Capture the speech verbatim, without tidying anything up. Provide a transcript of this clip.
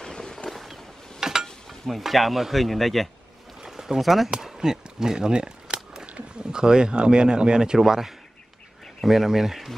មិនចាំមើលឃើញយ៉ាងម៉េចទេ តុងសិនណានេះនេះដុំនេះ ឃើញអត់មានអត់មានជ្រុះបាត់អត់មានអត់មាន។